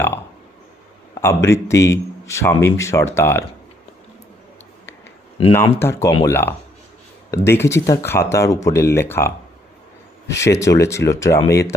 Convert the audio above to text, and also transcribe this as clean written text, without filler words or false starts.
আবৃত্তি শামীম সর্দার। নাম তার কমলা। দেখেছি তার খাতার উপরের লেখা। সে চলেছিল ট্রামে।